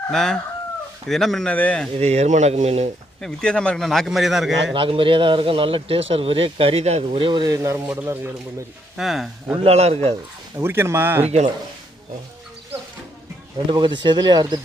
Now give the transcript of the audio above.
அண்ணா, இது என்ன மீன் அது? இது எருமநாக்கு மீன். என்ன வித்தியாசமாக இருக்குண்ணா, நாக்கு மாதிரியே தான் இருக்கு. நாக்கு மாதிரியே தான் இருக்கும். நல்ல டேஸ்ட்டாக இருக்கும். ஒரே கறி தான் இது. ஒரே ஒரு நரம்பு மட்டும் தான் இருக்கும், எலும்பு மாதிரி. முள்ளெல்லாம் இருக்காது. உரிக்கணுமா? உரிக்கணும். ரெண்டு பக்கத்து செதிலையும் அறுத்து.